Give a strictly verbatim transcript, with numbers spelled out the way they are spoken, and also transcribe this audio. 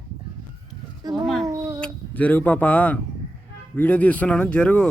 జరుగు పాప, వీడియో తీస్తున్నాను, జరుగు.